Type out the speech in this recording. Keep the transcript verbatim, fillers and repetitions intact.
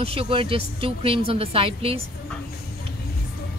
Sugar, just two creams on the side, please.